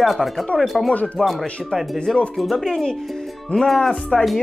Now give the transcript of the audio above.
Который поможет вам рассчитать дозировки удобрений на стадии.